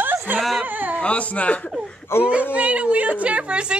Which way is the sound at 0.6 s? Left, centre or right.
Right.